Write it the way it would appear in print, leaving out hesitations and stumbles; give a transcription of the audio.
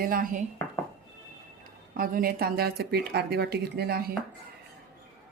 आहे. अजून हे तांदळाचं पीठ अर्धी वाटी घेतलेलं आहे.